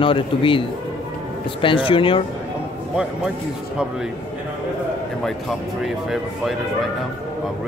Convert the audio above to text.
Order to beat Spence Jr.? Mikey's probably in my top three of favorite fighters right now. I